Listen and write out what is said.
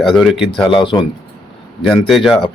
अधोरेखित झाला असून जनतेच्या.